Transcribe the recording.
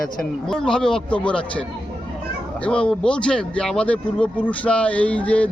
ভাবে বক্তব্য রাখছেন এবং বলছেন যে আমাদের পূর্বপুরুষরা এই যে।